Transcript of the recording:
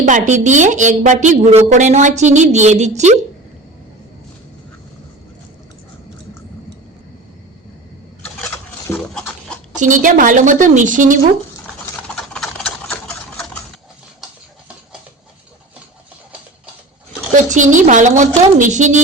বাটি দিয়ে এক বাটি গুঁড়ো করে নেওয়া চিনি দিয়ে দিচ্ছি। চিনিটা ভালো মতো মিশিয়ে নিব। তো চিনি ভালো মতো মিশিয়ে নিয়ে।